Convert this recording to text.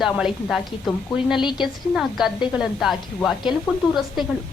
ಮಳೆಯಿಂದಾಗಿ ತುಮಕೂರಿನಲ್ಲಿ ಕೆಸರಿನ ಗದ್ದೆಗಳಂತಾಗಿರುವ ಕೆಲವೊಂದು ರಸ್ತೆಗಳು.